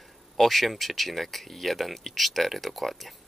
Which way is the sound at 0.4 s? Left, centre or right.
Centre.